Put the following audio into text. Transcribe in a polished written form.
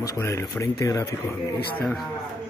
Con el Frente Gráfico Feminista.